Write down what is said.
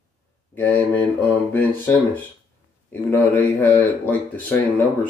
game and Ben Simmons. Even though they had like the same numbers.